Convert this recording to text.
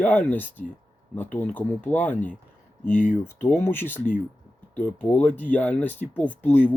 Діяльності на тонкому плані, і в тому числі поле діяльності по впливу.